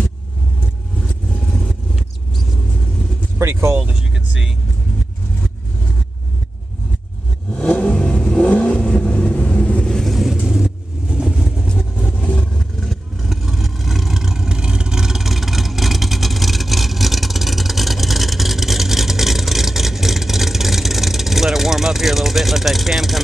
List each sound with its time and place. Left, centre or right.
3.3 s vehicle: right
3.9 s vehicle: centre
7.5 s vehicle: left
10.0 s vehicle: centre
10.4 s vehicle: centre
11.6 s vehicle: centre
12.5 s vehicle: centre